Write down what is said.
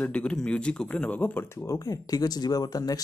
Degree music ଉପରେ ନେବାକୁ ପଡ଼ିଥିବ। ଓକେ, ଠିକ୍ ଅଛି, ଯିବା ବର୍ତ୍ତମାନ ନେକ୍ସଟ।